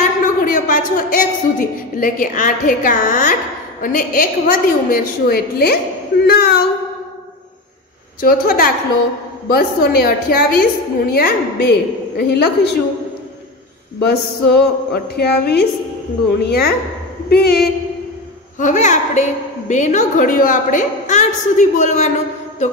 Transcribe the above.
8નો ઘડિયો પાછો 1 સુધી, એટલે કે 8 એકા 8 અને 1 વધી ઉમેરશું એટલે 9. ચોથો દાખલો 228 ગુણ્યા 2. અહીં લખીશું 228 ગુણ્યા 2. હવે આપણે 2નો ઘડિયો આપણે 8 સુધી બોલવાનો. તો